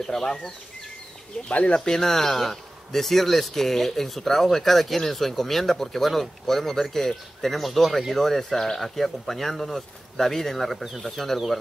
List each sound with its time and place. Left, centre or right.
0.0 s speech: centre
1.7 s speech: left
2.0 s speech: centre